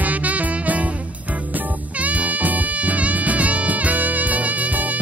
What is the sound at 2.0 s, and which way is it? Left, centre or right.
Music, right.